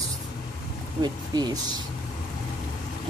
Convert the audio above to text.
With fish.